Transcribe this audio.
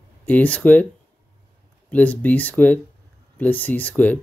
A square plus B square plus C square.